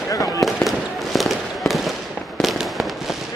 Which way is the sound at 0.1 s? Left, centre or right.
Left.